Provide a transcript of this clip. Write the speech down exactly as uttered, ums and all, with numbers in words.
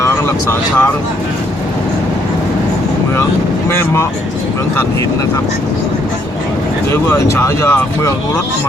างรักษาช้าง เหมืองแม่เมาะเหมืองถ่านหินนะครับ หรือว่าฉายาเมืองรถ